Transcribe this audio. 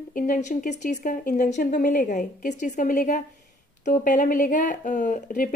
Injunction किस चीज़ का? Injunction तो मिलेगा ही, किस चीज़ का मिलेगा? तो पहला मिलेगा।